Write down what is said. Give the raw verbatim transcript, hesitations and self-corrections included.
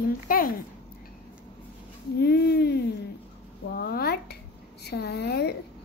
Time. Hmm, what shall